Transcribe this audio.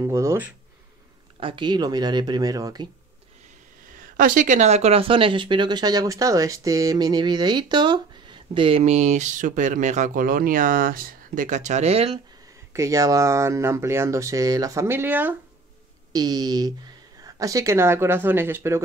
Tengo dos. Aquí lo miraré primero aquí. Así que nada, corazones, espero que os haya gustado este mini videíto de mis super mega colonias de Cacharel, que ya van ampliándose la familia. Y así que nada, corazones, espero que